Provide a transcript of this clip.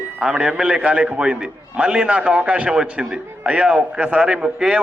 ఆవిడ ఎమ్మెల్యే కాలేకపోయింది. మళ్ళీ నాకు అవకాశం వచ్చింది. అయ్యా ఒక్కసారి ఒకే